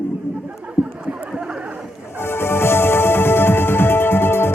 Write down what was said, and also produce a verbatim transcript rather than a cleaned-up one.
(no speech)